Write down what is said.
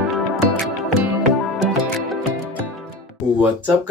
What's up?